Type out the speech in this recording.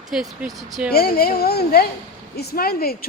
Tesbih çiçeği var. Benim evim önünde İsmail Bey.